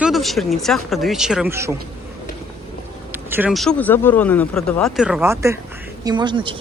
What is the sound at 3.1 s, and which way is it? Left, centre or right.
Speech, centre.